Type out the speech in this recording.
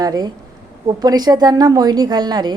उपनिषदांना मोहिनी घालणारे.